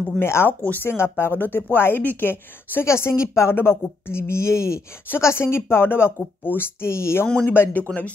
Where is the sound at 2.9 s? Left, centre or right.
Left.